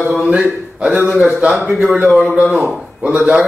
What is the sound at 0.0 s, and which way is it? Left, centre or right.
A man's voice, right.